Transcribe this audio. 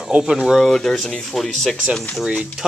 Open road, there's an E46 M3.